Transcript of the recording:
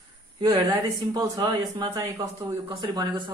यो हेर्दाखेरि सिम्पल छ, यसमा चाहिँ कस्तो यो कसरी बनेको छ।